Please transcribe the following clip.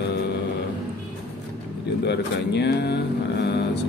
Jadi untuk harganya.